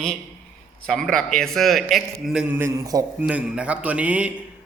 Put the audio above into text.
สำหรับ Acer X1161 นะครับ ตัวนี้